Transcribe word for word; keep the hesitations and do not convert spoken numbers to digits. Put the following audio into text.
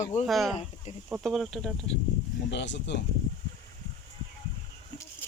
হ্যাঁ, কত বড় একটা ডাঁটা। মোটা আছে তো।